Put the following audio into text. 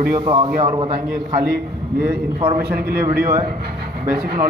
Video तो आगे और बताएंगे, खाली ये इन्फॉर्मेशन के लिए वीडियो है, बेसिक नॉलेज।